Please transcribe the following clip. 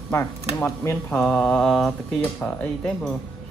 បាទខ្ញុំអត់មានប្រើតាគៀប្រើអីទេព្រោះ។